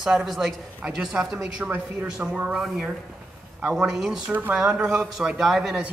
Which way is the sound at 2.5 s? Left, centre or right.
Centre.